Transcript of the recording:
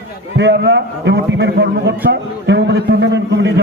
প্লেয়াররা এবং টিমের কর্মকর্তা এবং আমাদের টুর্নামেন্ট কমিটি।